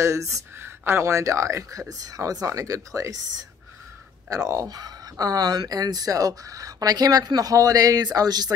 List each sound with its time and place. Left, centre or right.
0.0 s speech: right